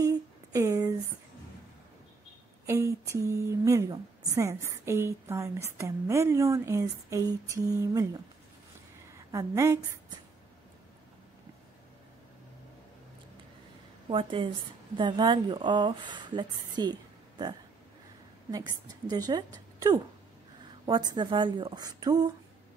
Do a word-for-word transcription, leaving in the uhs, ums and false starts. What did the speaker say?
Is eighty million, since eight times ten million is eighty million. And next, what is the value of, let's see the next digit, two. What's the value of two?